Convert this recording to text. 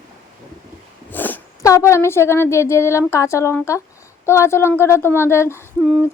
তারপর আমি সেখানে দিয়ে দিয়ে দিলাম কাঁচা লঙ্কা। তো কাঁচা লঙ্কাটা তোমাদের